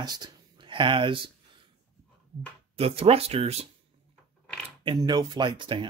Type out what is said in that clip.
Has the thrusters and no flight stand.